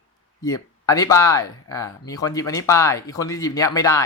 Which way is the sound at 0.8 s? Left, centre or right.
Centre.